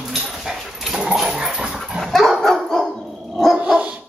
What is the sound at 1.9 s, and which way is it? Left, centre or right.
Dog, centre.